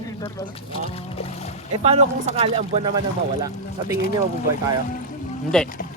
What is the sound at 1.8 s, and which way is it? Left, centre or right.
Speech, right.